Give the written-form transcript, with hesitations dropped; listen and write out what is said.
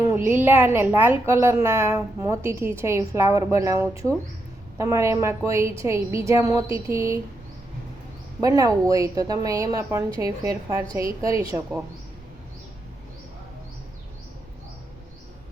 હું લીલા અને લાલ કલરના મોતીથી છે એ ફ્લાવર બનાવું છું. તમારે એમાં કોઈ છે એ બીજા મોતીથી બનાવવું હોય તો તમે એમાં પણ છે એ ફેરફાર છે એ કરી શકો.